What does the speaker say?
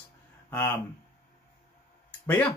But yeah,